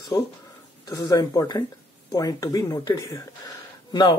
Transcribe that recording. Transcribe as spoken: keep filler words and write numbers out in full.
So this is an important point to be noted here. Now.